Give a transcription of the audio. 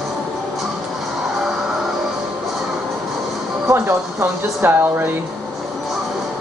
Come on, Donkey Kong, just die already.